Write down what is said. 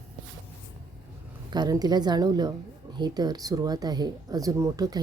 कारण तिला जाणवलं, ही तर सुरुवात आहे, अजून मोठं काही.